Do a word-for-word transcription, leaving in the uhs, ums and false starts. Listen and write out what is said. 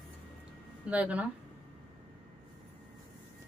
ഇതാക്കണം.